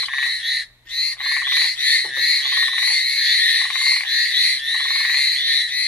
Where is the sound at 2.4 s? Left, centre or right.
Left.